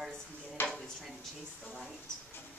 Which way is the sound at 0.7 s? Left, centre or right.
Centre.